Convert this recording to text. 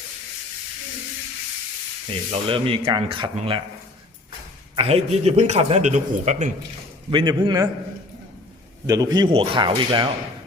นี่เราเริ่มมีการขัดมั้งแล้ว อ่ะเฮ้ยอย่าเพิ่งขัดนะเดี๋ยวดูหูแป๊บหนึ่งเบนอย่าเพิ่งนะ เดี๋ยวลูกพี่หัวขาวอีกแล้ว